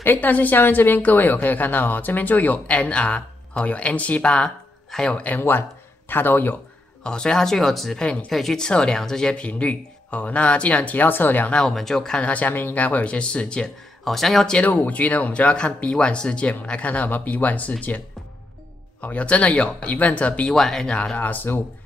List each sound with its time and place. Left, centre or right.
0.0 s a woman's voice: left; by 5.2 s centre
5.4 s speech: left
7.0 s speech: centre
8.0 s speech: centre
8.3 s a woman's voice: centre; by 11.5 s left
11.5 s speech: centre
12.3 s a woman's voice: left
14.0 s speech: centre
14.8 s a woman's voice: left
20.4 s speech: centre
20.9 s speech: centre
21.3 s speech: left